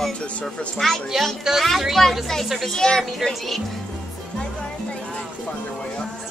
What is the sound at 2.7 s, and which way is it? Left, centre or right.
Speech, centre.